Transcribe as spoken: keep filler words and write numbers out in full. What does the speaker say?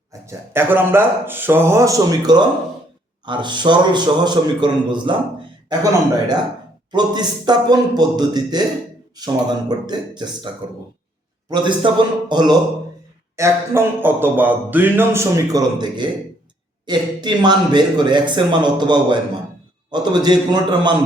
আচ্ছা, এখন আমরা সহ সমীকরণ আর সরল সহ সমীকরণ বুঝলাম। এখন আমরা এটা প্রতিস্থাপন পদ্ধতিতে সমাধান করতে চেষ্টা করব। প্রতিস্থাপন হলো এক নং অথবা দুই নং সমীকরণ থেকে একটি মান বের করে, এক্সের মান অথবা ওয়াইয়ের মান অথবা যে কোনোটার মান।